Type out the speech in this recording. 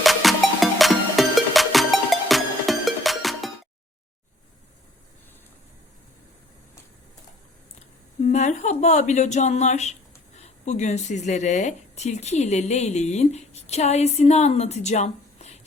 Merhaba Bilocanlar. Bugün sizlere Tilki ile Leylek'in hikayesini anlatacağım.